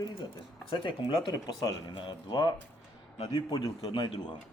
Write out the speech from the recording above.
Різати. Кстати, акумулятори посаджені на дві поділки, одна і друга.